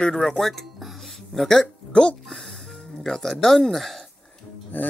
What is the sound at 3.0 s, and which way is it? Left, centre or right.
Speech, centre.